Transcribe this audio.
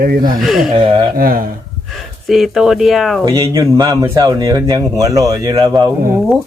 พี่น้อง เออ เออ สี่ตัวเดียว พญายุ่นมาเมื่อเช้านี่เพิ่นยังหัวโลอยู่แล้วว่าโอ้